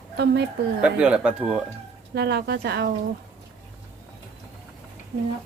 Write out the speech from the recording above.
ต้มให้เปื่อย แป๊บเดียวแหละปลาทู แล้วเราก็จะเอาเนื้อ